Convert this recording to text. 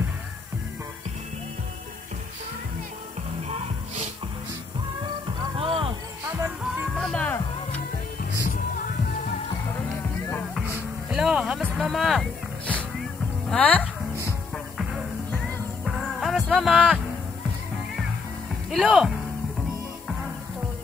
Oh, aman si Mama. Hello, hamas Mama. Ha? Hamas Mama. Hello.